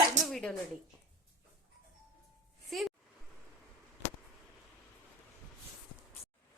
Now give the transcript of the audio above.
Full video ನೋಡಿ.